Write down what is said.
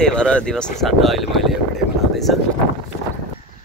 त्यही भएर दिवसको साटो अहिले मैले यो भिडियो बनाउँदैछु।